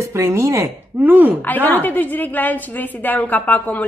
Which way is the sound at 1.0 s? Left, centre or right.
Right.